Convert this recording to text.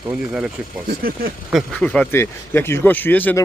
To on jest najlepszy w Polsce. Kurwa ty, jakiś gościu jest, że